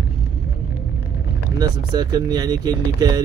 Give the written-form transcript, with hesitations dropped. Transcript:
الناس مساكن يعني كاين اللي كاري.